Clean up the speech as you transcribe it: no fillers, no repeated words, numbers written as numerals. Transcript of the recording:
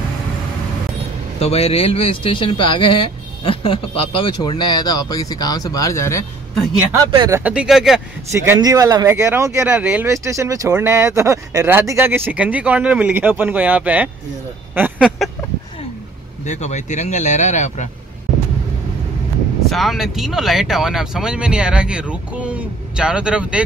तो भाई railway station पे आ गए हैं। पापा को छोड़ने आया था, पापा किसी काम से बाहर जा रहे हैं। तो यहाँ पे राधिका का शिकंजी वाला, मैं कह रहा हूँ कि रेलवे स्टेशन पे छोड़ने आया तो राधिका के शिकंजी कॉर्नर मिल गया अपन को यहाँ पे। देखो भाई तिरंगा लहरा रहा है अपना। सामने तीनों लाइट ऑन है, अब समझ में नहीं आ रहा कि रुकूं, चारों तरफ देख।